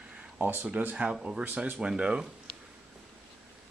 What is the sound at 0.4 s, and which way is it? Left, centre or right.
Speech, right.